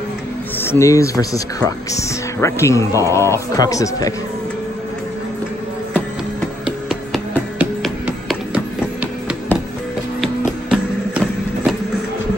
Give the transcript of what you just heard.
Snooze versus Crux. Wrecking Ball. Crux's pick.